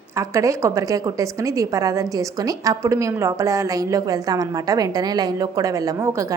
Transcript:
అక్కడే కొబ్బరికాయ కొట్టేసుకుని దీపారాధన చేసుకుని అప్పుడు మేము లోపల లైన్లోకి వెళ్తామన్నమాట. వెంటనే లైన్లోకి కూడా వెళ్ళాము. ఒక